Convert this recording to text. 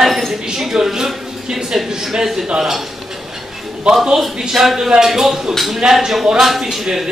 Herkesin işi görülür, kimse düşmezdi dara. Batoz biçer döver yoktu, günlerce orak biçilirdi.